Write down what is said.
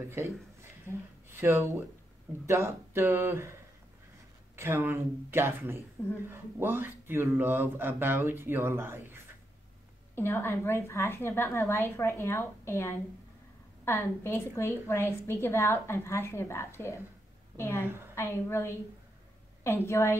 Okay. So, Dr. Karen Gafney, what do you love about your life? You know, I'm very passionate about my life right now, and basically what I speak about, I'm passionate about too. And I really enjoy